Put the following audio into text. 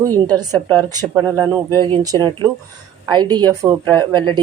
Interceptor క్షిపణులను ఉపయోగించినట్లు IDF వెల్లడించింది.